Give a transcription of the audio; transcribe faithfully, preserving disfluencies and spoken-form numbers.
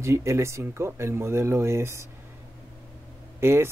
G L cinco, el modelo es E.